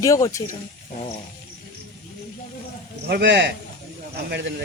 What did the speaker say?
Video করছি এটা। ধরবে। মেরে দেন।